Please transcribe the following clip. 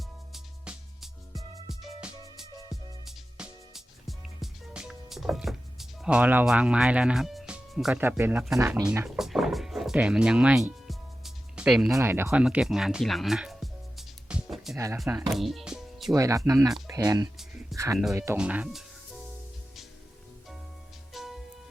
พอเราวางไม้แล้วนะครับ มันก็จะเป็นลักษณะนี้นะ แต่มันยังไม่ เต็มเท่าไหร่เดี๋ยวค่อยมาเก็บงานทีหลังนะ จะได้ลักษณะนี้ช่วยรับน้ำหนักแทนคานโดยตรงนะครับ